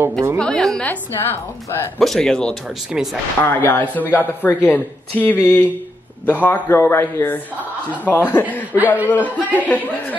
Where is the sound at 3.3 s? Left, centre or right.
Left.